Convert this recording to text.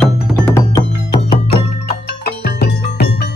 (no speech)